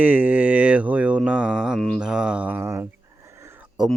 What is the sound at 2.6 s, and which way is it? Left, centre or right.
Speech, right.